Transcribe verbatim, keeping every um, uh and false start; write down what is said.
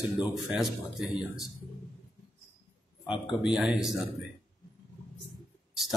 लोग फैज़ पाते हैं यहाँ से। आप कभी आए इस दर पे। इस।